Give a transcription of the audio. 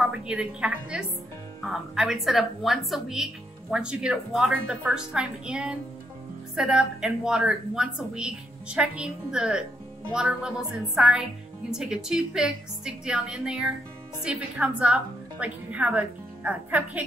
Propagated cactus. I would set up once a week. Once you get it watered the first time in, set up and water it once a week, checking the water levels inside. You can take a toothpick, stick down in there, see if it comes up like you have a cupcake.